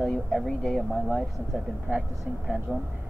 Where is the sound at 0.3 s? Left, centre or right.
Centre.